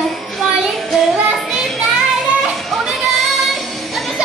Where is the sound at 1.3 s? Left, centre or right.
Centre.